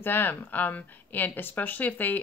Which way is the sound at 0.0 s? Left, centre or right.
Left.